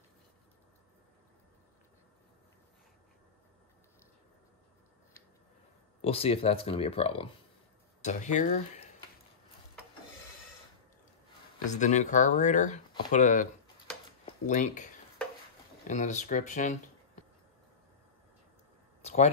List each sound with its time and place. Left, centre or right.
5.9 s speech: left
11.6 s speech: left
15.9 s speech: left
19.0 s speech: left